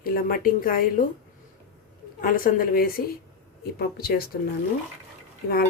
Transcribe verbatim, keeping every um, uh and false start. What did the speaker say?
ఇలా మట్టింకాయలు, అలసందలు వేసి ఈ పప్పు చేస్తున్నాను. ఇవి.